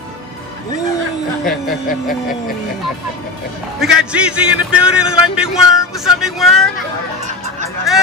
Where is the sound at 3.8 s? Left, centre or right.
Centre.